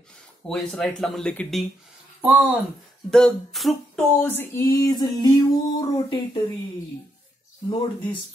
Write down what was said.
OH राईटला म्हणलं की D. पण the fructose is levorotatory. Note this.